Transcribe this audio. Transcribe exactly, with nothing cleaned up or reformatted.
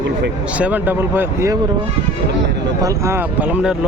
Seven double five. ఏ ఊరు? పల్ పలమనేరు.